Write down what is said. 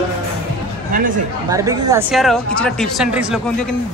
ନା, ସେ ବାର୍ବିକ୍ୟୁ ଆସିବାର କିଛିଟା tips and tricks ଲୋକଙ୍କୁ ଦିଅ। କିନ୍ତୁ।